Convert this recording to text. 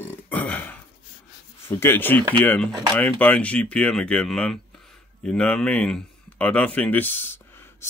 Forget GPM. I ain't buying GPM again, man. You know what I mean? I don't think this.